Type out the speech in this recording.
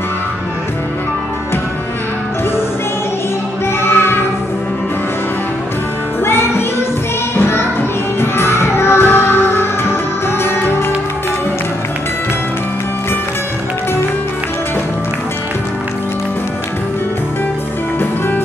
You say it best when you say nothing at all.